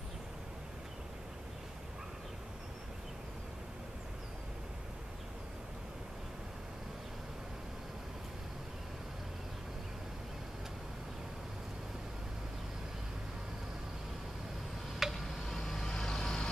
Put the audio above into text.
(no speech)